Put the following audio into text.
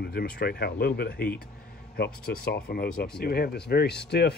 To demonstrate how a little bit of heat helps to soften those up. See, we have this very stiff